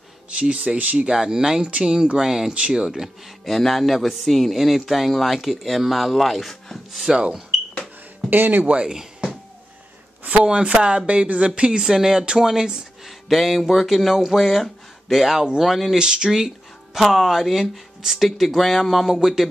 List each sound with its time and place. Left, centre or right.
0.3 s speech: right
1.0 s speech: centre
3.4 s speech: centre
7.1 s speech: right
8.3 s speech: right
10.4 s speech: right
11.8 s speech: centre
13.0 s speech: centre
16.0 s speech: right
16.3 s speech: centre